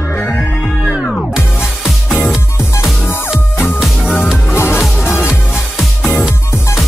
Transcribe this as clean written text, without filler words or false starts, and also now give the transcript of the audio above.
(no speech)